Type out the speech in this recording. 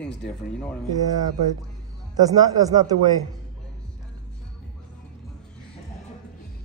Things different, you know what I mean? Yeah, but that's not the way.